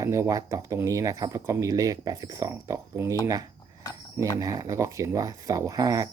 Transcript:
เนื้อวัดตอกตรงนี้นะครับ แล้วก็มีเลข 82 ตอกตรงนี้นะ เนี่ยนะฮะแล้วก็เขียนว่าเสา5